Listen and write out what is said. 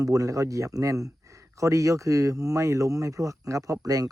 บูรณ์แล้วก็เหยียบแน่น ข้อดีก็คือไม่ล้มไม่พลวกนะครับเพราะแรง